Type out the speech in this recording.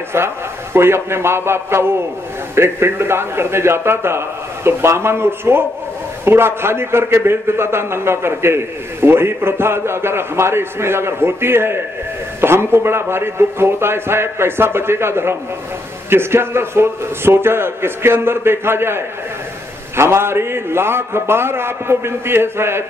ऐसा कोई अपने माँ बाप का वो एक पिंडदान करने जाता था तो बामन उसको पूरा खाली करके भेज देता था, नंगा करके। वही प्रथा अगर हमारे इसमें अगर होती है तो हमको बड़ा भारी दुख होता है साहब, कैसा बचेगा धर्म, किसके अंदर सोचा, किसके अंदर देखा जाए। हमारी लाख बार आपको विनती है साहब।